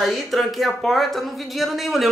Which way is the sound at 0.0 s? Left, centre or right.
Centre.